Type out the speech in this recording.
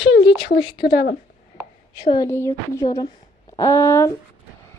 Şimdi çalıştıralım. Şöyle yüklüyorum.